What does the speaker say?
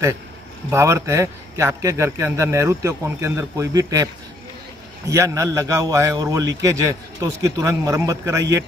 भावार्थ है कि आपके घर के अंदर नैऋत्य कोण के अंदर कोई भी टैप या नल लगा हुआ है और वो लीकेज है तो उसकी तुरंत मरम्मत कराइए।